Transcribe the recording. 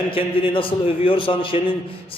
Kendini nasıl övüyorsan senin.